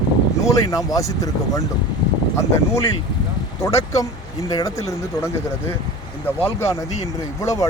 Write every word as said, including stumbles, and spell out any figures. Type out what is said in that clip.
நூலை நாம் வாசித்திருக்க வேண்டும். அந்த நூலில் தொடக்கம் இந்த இடத்திலிருந்து தொடங்குகிறது. இந்த வால்கா நதி இன்று இவ்வளவு.